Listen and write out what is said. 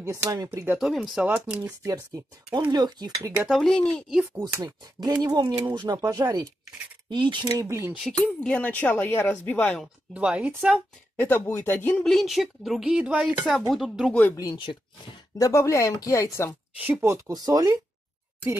С вами приготовим салат министерский. Он легкий в приготовлении и вкусный. Для него мне нужно пожарить яичные блинчики. Для начала я разбиваю 2 яйца. Это будет один блинчик, другие 2 яйца будут другой блинчик. Добавляем к яйцам щепотку соли.